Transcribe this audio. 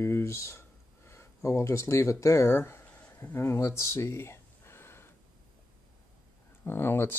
Use, oh, we'll just leave it there. And let's see. Let's